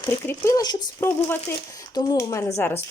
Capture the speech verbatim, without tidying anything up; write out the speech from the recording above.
Прикріпила, щоб спробувати. Тому у мене зараз.